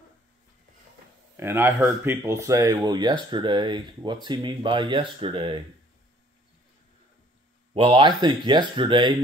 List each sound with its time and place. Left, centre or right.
1.3 s speech: centre
7.7 s speech: right